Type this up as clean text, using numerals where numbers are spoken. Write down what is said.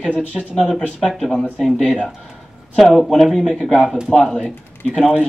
Because it's just another perspective on the same data. So whenever you make a graph with Plotly, you can always